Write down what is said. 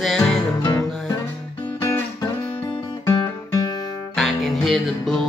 In the moonlight, I can hear the